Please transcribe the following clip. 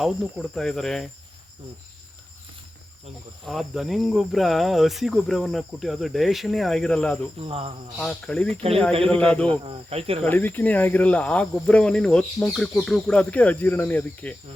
ಯಾವ್ದನ್ನು ಕೊಡ್ತಾ ಇದ್ದಾರೆ? ಆ ದನಿನ್ ಗೊಬ್ಬರ, ಹಸಿ ಗೊಬ್ಬರವನ್ನು ಕೊಟ್ಟು ಅದು ಡೈಜೆಷನ್ನೇ ಆಗಿರಲ್ಲ ಅದು. ಆ ಕಳಿವಿಕೆನೇ ಆಗಿರಲ್ಲ ಅದು. ಕಳಿವಿಕೆನೇ ಆಗಿರಲ್ಲ. ಆ ಗೊಬ್ಬರವನ್ನು ನೀನು 10 ಮಂಕ್ರಿ ಕೊಟ್ಟರು ಕೂಡ ಅದಕ್ಕೆ ಅಜೀರ್ಣನೇ ಅದಕ್ಕೆ.